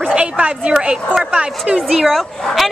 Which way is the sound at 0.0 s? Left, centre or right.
Right.